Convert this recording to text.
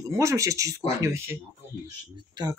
Можем сейчас через кухню? Конечно, конечно. Так.